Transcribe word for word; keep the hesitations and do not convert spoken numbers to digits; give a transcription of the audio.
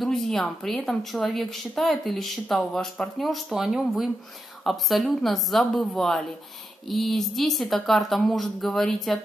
Друзьям. При этом человек считает или считал ваш партнер, что о нем вы абсолютно забывали. И здесь эта карта может говорить о